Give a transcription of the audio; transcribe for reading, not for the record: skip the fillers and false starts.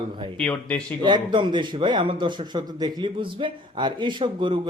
ভাই। পিওর দেশি গরু। একদম দেশি ভাই, আমার দর্শক শ্রোতা দেখলেই বুঝবে। আর এইসব গরু।